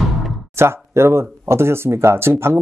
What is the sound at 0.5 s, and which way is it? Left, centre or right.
Speech, right.